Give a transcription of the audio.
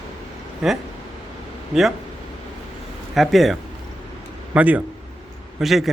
ഏ മിയോ, ഹാപ്പിയായോ? മതിയോ? ഒരു ഷേക്ക്.